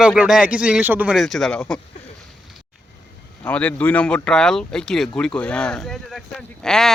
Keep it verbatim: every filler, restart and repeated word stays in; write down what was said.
হ্যাঁ, কিছু ইংলিশ শব্দ মেরে দিচ্ছে, দাঁড়াও। আমাদের দুই নম্বর ট্রায়াল। এই কি রে, ঘুড়ি কই? হ্যাঁ। হ্যাঁ।